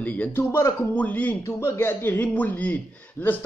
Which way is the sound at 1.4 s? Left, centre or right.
Left.